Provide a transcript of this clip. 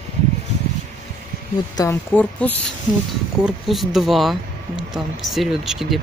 Вот там корпус, вот корпус 2. Вот там в середочке, где